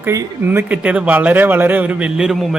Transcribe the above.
ഇന്ന് കിട്ടിയത് വളരെ വളരെ ഒരു വലിയൊരു മൂമെന്റ്.